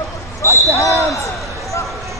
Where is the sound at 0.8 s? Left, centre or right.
Left.